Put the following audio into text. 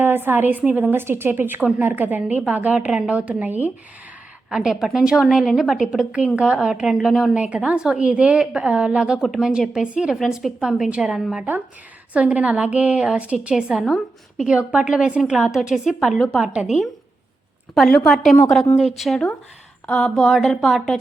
సారీస్ని ఈ విధంగా స్టిచ్ చేయించుకుంటున్నారు కదండి, బాగా ట్రెండ్ అవుతున్నాయి. అంటే ఎప్పటి నుంచో ఉన్నాయిలేండి, బట్ ఇప్పటికి ఇంకా ట్రెండ్లోనే ఉన్నాయి కదా. సో ఇదే లాగా కుట్టమని చెప్పేసి రిఫరెన్స్ పిక్ పంపించారనమాట. సో ఇంక నేను అలాగే స్టిచ్ చేశాను. మీకు యోక్ పార్ట్లో వేసిన క్లాత్ వచ్చేసి పళ్ళు పార్ట్. అది పళ్ళు పార్ట్ ఏమో ఒక రకంగా ఇచ్చాడు, బార్డర్ పార్ట్.